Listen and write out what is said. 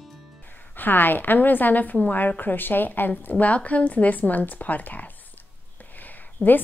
Hi, I'm Rosanna from Huayra Crochet and welcome to this month's podcast. This